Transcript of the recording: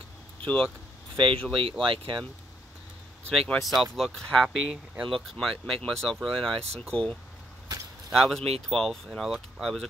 To look facially like him. To make myself look happy and make myself really nice and cool. That was me, 12, and I was a